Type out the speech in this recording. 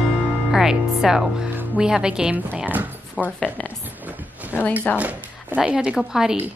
All right, so we have a game plan for fitness. Really, Zell? I thought you had to go potty.